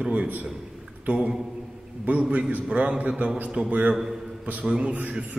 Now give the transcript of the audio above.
Троицы, кто был бы избран для того, чтобы по своему